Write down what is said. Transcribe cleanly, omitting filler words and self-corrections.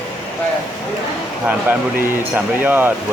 ผ่านปรานบุรีสามร้อยยอดหัว